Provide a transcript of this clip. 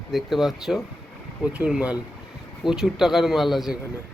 দেখতে পাচ্ছ প্রচুর মাল, প্রচুর টাকার মাল আছে এখানে।